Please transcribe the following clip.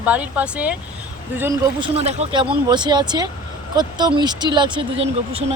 বাড়ির পাশে দুজন গোপুসোনা দেখো কেমন বসে আছে, কত মিষ্টি লাগছে দুজন গোপুসোনা।